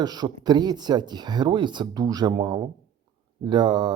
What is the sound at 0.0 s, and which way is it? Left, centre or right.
Speech, centre.